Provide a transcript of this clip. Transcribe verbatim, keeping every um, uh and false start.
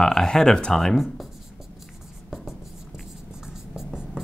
Ahead of time.